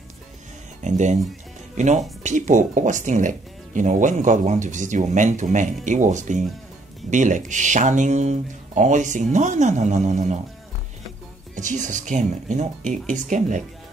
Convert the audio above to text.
And then, people always think like, when God wants to visit you man to man, it was be like shining, all these things. No, no, no, no, no, no, no. Jesus came, it came like